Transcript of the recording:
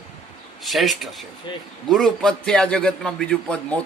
શ્રેષ્ઠ છે. ગુરુ પદથી આ જગતમાં બીજું પદ.